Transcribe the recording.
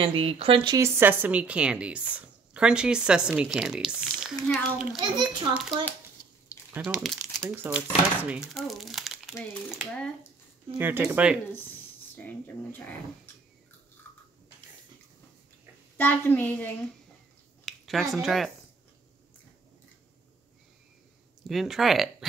Candy, crunchy sesame candies. Crunchy sesame candies. Here, I'll open Is it chocolate? I don't think so. It's sesame. Oh, wait, what? Here, take a bite. This is strange. I'm going to try it. That's amazing. Jackson, try it. You didn't try it.